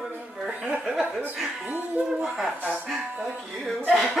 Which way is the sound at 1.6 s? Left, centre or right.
Right.